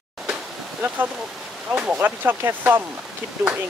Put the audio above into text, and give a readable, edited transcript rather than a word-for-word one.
แล้วเขาบอกรับผิดชอบแค่ซ่อมคิดดูเอง